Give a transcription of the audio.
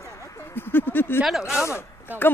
चलो, come on.